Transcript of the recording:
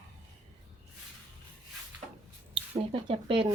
นี่ก็จะเป็น